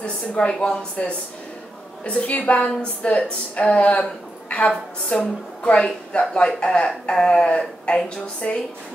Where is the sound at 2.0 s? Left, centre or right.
Left.